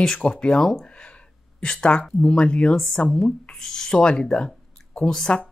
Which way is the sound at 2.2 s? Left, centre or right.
Left.